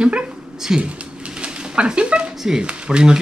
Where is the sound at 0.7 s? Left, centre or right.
Right.